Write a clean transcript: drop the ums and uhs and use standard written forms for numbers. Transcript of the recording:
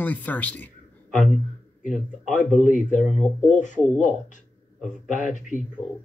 Thirsty. And, you know, I believe there are an awful lot of bad people.